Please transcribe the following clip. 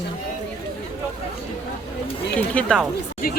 กินขี้เต่า